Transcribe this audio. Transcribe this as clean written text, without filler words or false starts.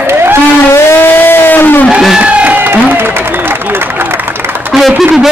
Aê, Lucas. A equipe.